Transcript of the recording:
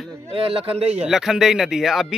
लखनदेई है। लखनदेई नदी है। अब।